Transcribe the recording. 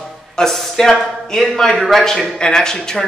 a step in my direction and actually turn.